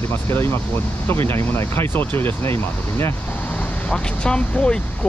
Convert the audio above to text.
りますけど、今ここ特に何もない改装中ですね、今は特にね。あきちゃんぽ1個。